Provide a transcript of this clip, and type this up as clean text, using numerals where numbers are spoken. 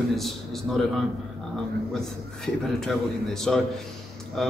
Is not at home, with a fair bit of travel in there. So.